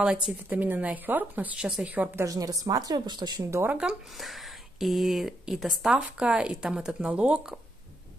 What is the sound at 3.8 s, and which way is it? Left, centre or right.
Speech, right.